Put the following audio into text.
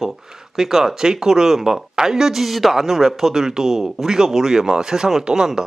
그러니까 제이콜은 막 알려지지도 않은 래퍼들도 우리가 모르게 막 세상을 떠난다.